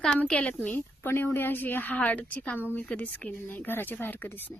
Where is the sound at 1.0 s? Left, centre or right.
Left.